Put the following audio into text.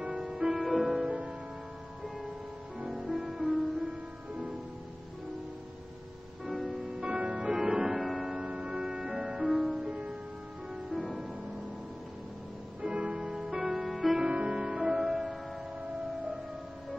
(no speech)